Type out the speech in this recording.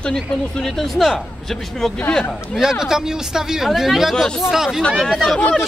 To niech pan usunie ten znak, żebyśmy mogli wjechać. No ja go tam nie ustawiłem. Gdybym ja go ustawił, to bym go